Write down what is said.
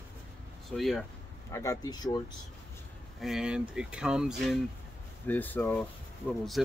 So yeah, I got these shorts, and it comes in this little zip.